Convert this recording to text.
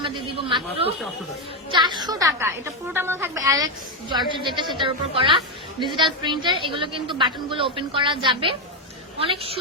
আমরা দিয়ে দিব মাত্র 400 টাকা। এটা পুরোটা মধ্যে থাকবে অ্যালেক্স জর্জেট যেটা, সেটার উপর করা ডিজিটাল প্রিন্টার। এগুলো কিন্তু বাটনগুলো ওপেন করা যাবে, অনেক।